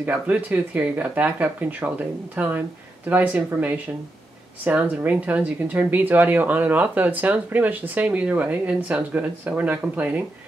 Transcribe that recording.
You got Bluetooth here, you got backup control, date and time, device information, sounds and ringtones. You can turn Beats audio on and off, though it sounds pretty much the same either way, and sounds good, so we're not complaining.